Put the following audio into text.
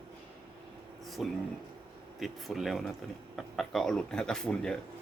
ฝุ่น ติดฝุ่นเร็วนะตัวนี้ ปัดปัดก็เอาหลุดนะแต่ฝุ่นเยอะ